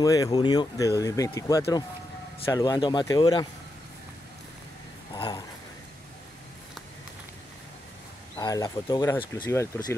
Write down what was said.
9 de junio de 2024, saludando a Mateora, a la fotógrafa exclusiva del Tour.